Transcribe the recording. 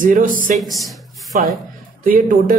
065। तो ये टोटल।